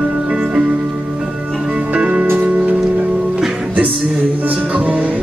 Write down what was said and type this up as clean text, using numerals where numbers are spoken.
This is a call.